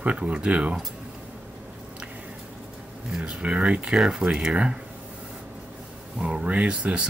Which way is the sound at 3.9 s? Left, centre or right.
Centre.